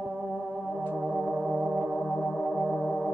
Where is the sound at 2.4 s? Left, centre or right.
Centre.